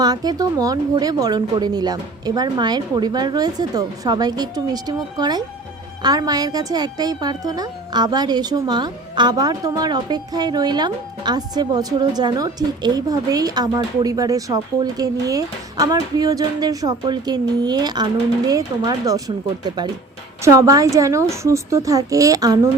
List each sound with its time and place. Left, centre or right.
0.0 s a woman's voice: centre